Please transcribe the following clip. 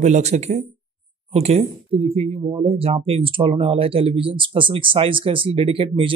पे लग सके। ओके, तो देखिए ये वॉल है जहाँ पे इंस्टॉल होने वाला है television, specific size का, इसलिए डेडिकेट मेजर।